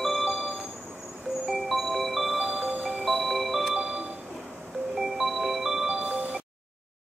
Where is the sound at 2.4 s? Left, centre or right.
Right.